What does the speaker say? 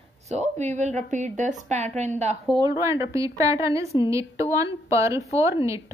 So we will repeat this pattern in the whole row, and repeat pattern is knit 1, purl 4, knit